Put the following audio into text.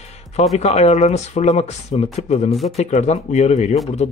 Fabrika ayarlarını sıfırlama kısmını tıkladığınızda tekrardan uyarı veriyor. Burada.